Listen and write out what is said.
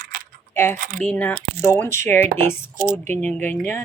FB na don't share this code, ganyan-ganyan.